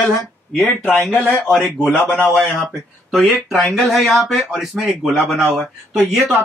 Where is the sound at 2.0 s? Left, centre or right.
Left.